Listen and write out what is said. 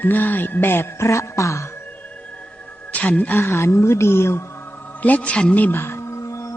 ง่ายแบบพระป่า ฉันอาหารมื้อเดียว และฉันในบาตร